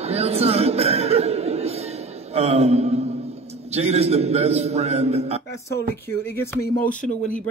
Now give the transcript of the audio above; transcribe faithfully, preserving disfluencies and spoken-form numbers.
Real talk. Um, Jada's the best friend. That's totally cute. It gets me emotional when he brings.